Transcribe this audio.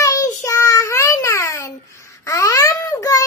Aisha Hanan. I am going.